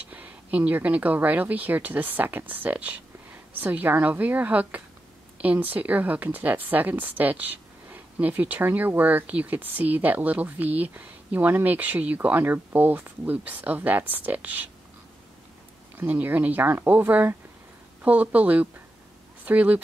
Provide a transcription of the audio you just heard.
And you're going to go right over here to the second stitch. So yarn over your hook, insert your hook into that second stitch, and if you turn your work, you could see that little V. You want to make sure you go under both loops of that stitch. And then you're going to yarn over, pull up a loop, 3 loops.